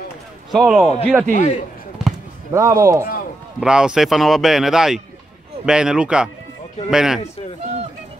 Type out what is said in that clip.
Solo, girati. Bravo. Bravo Stefano, va bene, dai. Bene Luca. Bene.